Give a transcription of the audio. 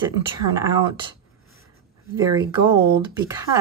Didn't turn out very gold because